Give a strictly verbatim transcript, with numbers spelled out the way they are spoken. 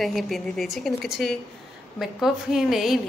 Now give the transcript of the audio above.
ହିଁ ପିନ୍ଧି ଦେଇଛି, କିନ୍ତୁ କିଛି ମେକଅପ୍ ହିଁ ନେଇନି।